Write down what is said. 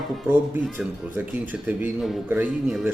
Про обіцянку закінчити війну в Україні.